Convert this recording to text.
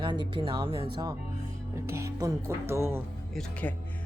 잎이 나오면서 이렇게 예쁜 꽃도 이렇게.